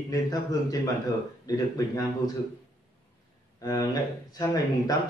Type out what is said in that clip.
nên thắp hương trên bàn thờ để được bình an vô sự. Sang ngày mùng 8.